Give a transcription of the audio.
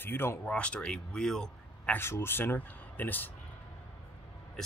If you don't roster a real actual center, then it's